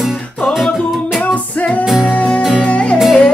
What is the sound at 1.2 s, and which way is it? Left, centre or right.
Music, left.